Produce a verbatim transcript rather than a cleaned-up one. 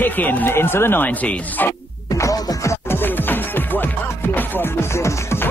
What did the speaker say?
Kicking into the nineties.